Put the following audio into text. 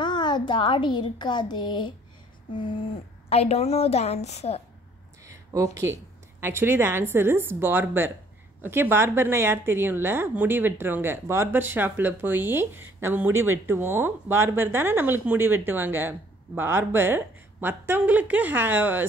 தாடி இருக்காது. I don't know the answer. Okay, actually the answer is barber. Okay, பார்பர்னா யார் தெரியும்ல? முடி வெட்டுறவங்க. பார்பர் ஷாப்பில் போய் நம்ம முடி வெட்டுவோம். பார்பர் தானே நம்மளுக்கு முடி வெட்டுவாங்க. பார்பர் மற்றவங்களுக்கு.